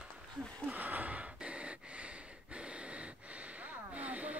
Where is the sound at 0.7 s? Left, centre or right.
Right.